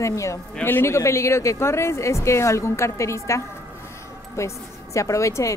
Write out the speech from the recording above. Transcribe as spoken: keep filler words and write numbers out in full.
De miedo. El único peligro que corres es que algún carterista pues se aproveche de